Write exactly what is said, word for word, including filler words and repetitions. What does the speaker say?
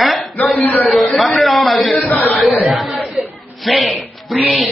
Hein? Après, on va manger. Fais, prie.